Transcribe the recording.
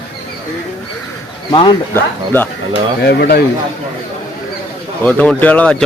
മാങ്ങണ്ട്. ഇതാ. എവിടെ? പോത്തുകുട്ടികളെ.